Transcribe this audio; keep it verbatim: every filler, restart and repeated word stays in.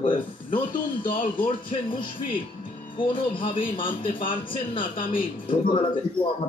নতুন দল গড়ছেন মুশফিক, কোনোভাবেই মানতে পারছেন না তামিম। ছোটবেলা থেকেও আমার।